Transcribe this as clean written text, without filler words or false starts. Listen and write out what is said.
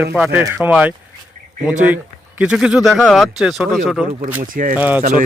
পাটের সময় মুচি কিছু কিছু দেখা যাচ্ছে, ছোট ছোট। উপরে মুচিয়ে। হ্যাঁ, ছোট।